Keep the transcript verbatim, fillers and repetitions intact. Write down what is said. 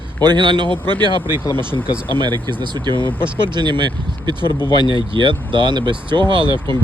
Оригінального пробіга. Приїхала машинка з Америки з несуттєвими пошкодженнями. Підфарбування є, да, не без цього, але автомобіль.